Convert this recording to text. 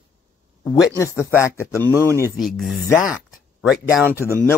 Witness the fact that the moon is the exact, right down to the